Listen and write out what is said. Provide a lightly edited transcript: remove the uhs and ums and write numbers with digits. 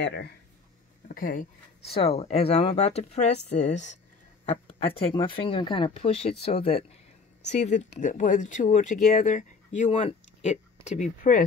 Better. Okay, so as I'm about to press this, I take my finger and kind of push it so that, see where the two are together? You want it to be pressed.